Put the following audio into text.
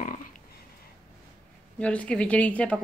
Jo, vždycky vydělíte, pak.